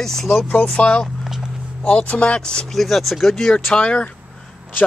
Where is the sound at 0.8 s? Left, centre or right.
Left.